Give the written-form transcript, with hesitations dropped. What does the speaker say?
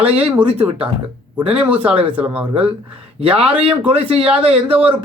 தலையை முறித்து விட்டார்கள். உடனே மூசா அலைஹிஸ்ஸலாம் அவர்கள், யாரையும் கொலை செய்யாத எந்த ஒரு